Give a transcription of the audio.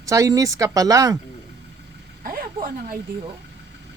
Chinese ka pa lang. Ay, abo anang ID ho.